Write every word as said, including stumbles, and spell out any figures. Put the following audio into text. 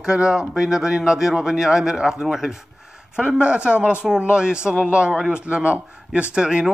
كان بين بني النضير وبني عامر عقد وحلف. فلما أتاهم رسول الله صلى الله عليه وسلم يستعينون.